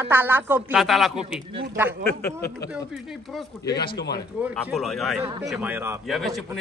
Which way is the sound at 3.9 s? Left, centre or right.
Left.